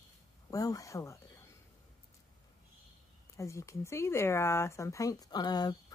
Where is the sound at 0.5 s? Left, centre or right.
Centre.